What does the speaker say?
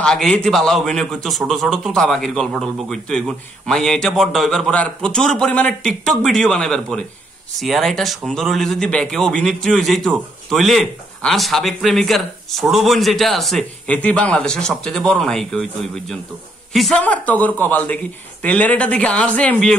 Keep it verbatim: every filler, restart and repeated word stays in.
আগে এতে বালা অভিনয় করতো, ছোট ছোট তোতা পাখির গল্প টল্প করতো। এগুন মাইয়া এটা বড্ড হইবার পরে আর প্রচুর পরিমাণে টিকটক ভিডিও বানাইবার পরে সিয়ারা এটা সুন্দর হইলে যদি ব্যাকে অভিনেত্রী হয়ে যেত, তইলে আর সাবেক প্রেমিকার ছোট বোন যেটা আছে হেতি বাংলাদেশের সবচেয়ে বড় নায়িকা হইতো ওই পর্যন্ত। হিসাম আর তগর কপাল দেখি টেলার এটা দেখি আর যে এমবিএ।